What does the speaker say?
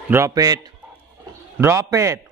Drop it. Drop it.